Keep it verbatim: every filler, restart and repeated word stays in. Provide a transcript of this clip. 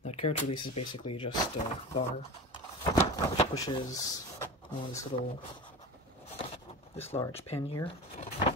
That carriage release is basically just a bar which pushes on this little, this large pin here.